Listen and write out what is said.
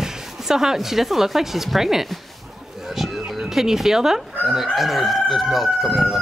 So how, she doesn't look like she's pregnant. Yeah, she is. Can you feel them? And there's milk coming out of them.